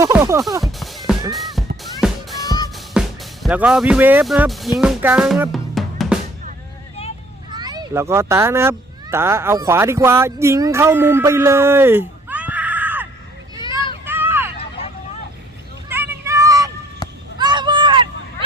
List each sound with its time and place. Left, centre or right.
0.0 s music: centre
0.6 s music: centre
2.4 s music: centre
2.7 s speech: centre
4.8 s music: centre
7.5 s a child's voice: centre
13.6 s a sound: centre
14.0 s vehicle: centre
14.6 s vehicle: left
15.9 s vehicle: centre
17.0 s a sound: centre
17.3 s a sound: centre